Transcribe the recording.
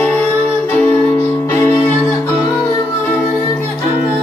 Baby, you're the only one who can ever.